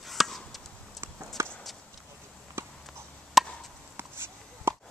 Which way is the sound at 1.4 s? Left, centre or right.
Right.